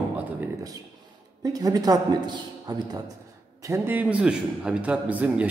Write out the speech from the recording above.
Adı verilir. Peki habitat nedir? Habitat, kendi evimizi düşünün. Habitat bizim